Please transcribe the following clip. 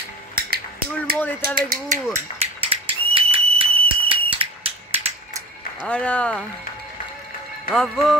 Tout le monde est avec vous. Voilà. Bravo.